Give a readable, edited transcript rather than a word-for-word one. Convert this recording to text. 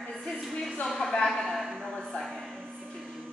His weaves will come back in a millisecond. He's such a